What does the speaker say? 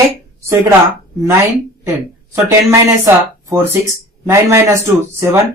So ఇక్కడ 9 10. So 10 minus 4 6, 9 minus 2 7.